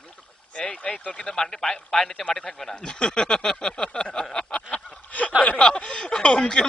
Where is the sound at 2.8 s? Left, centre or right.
Left.